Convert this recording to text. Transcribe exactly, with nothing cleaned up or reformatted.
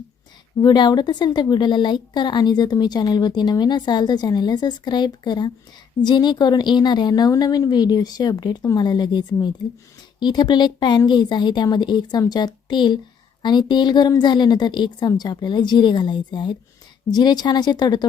Video आवडत असेल तर व्हिडिओला लाईक करा आणि जर तुम्ही चॅनलवरती नवीन असाल तर चॅनलला सबस्क्राईब करा, जेणेकरून येणाऱ्या नवनवीन व्हिडिओजचे अपडेट तुम्हाला लगेच मिळतील. इथे आपल्याला एक पॅन घ्यायचा आहे, त्यामध्ये एक चमचा तेल आणि तेल गरम झाल्यानंतर एक चमचा आपल्याला जिरे घालायचे आहेत. जिरे छान असे तडतड.